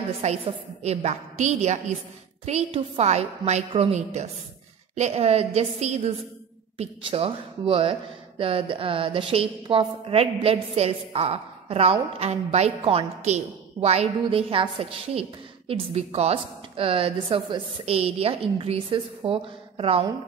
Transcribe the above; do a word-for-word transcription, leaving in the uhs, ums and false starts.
The size of a bacteria is three to five micrometers. Let, uh, just see this picture where the, the, uh, the shape of red blood cells are round and biconcave. Why do they have such shape? It's because uh, the surface area increases for round.